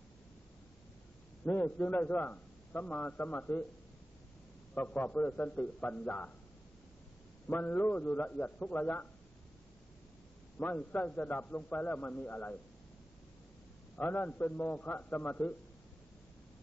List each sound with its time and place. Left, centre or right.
1.4 s a man's voice: left
4.7 s a man's voice: left
7.4 s a man's voice: left
10.6 s a man's voice: left
13.9 s a man's voice: left